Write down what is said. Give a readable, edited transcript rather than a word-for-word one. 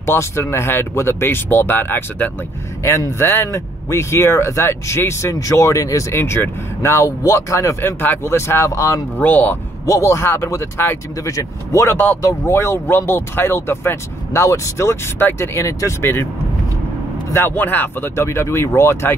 Busted in the head with a baseball bat accidentally. And then we hear that Jason Jordan is injured. Now, what kind of impact will this have on Raw? What will happen with the tag team division? What about the Royal Rumble title defense? Now, it's still expected and anticipated that one half of the WWE Raw Tag